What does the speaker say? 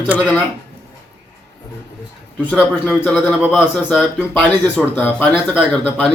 विचारला त्यांना, दुसरा प्रश्न विचारला त्यांना, बाबा असं साहेब तुम्ही पाणी जे सोडता पाण्याचं काय करता? पाणी.